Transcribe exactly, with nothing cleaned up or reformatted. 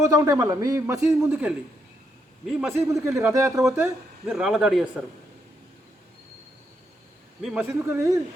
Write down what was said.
పోతూ ఉంటాయి. మళ్ళీ మీ మసీద్ ముందుకెళ్ళి మీ మసీద్ ముందుకెళ్ళి రథయాత్ర పోతే మీరు రాళ్ళ దాడి చేస్తారు. మీ మసీద్ ముందుకెళ్ళి.